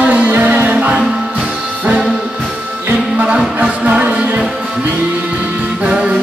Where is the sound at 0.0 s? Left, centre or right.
Right.